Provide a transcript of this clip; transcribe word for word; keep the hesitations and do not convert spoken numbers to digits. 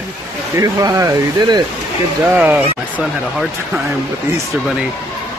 Give me five. You did it. Good job. My son had a hard time with the Easter Bunny.